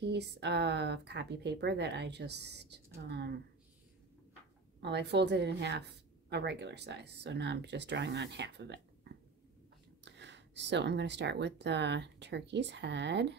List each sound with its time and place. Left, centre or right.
0.0 s speech: right
4.7 s speech: right